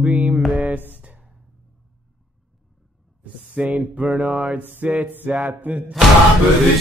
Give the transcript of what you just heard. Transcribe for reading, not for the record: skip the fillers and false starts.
Be missed. St. Bernard sits at the top of the